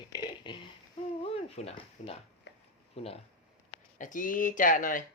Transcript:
โอ้ย พู้นน่ะ พู้นน่ะ พู้นน่ะ อาจีจะหน่อย